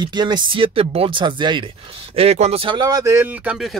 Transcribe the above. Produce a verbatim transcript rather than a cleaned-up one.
Y tiene siete bolsas de aire. Eh, cuando se hablaba del cambio de